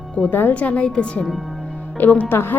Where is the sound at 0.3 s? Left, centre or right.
Left.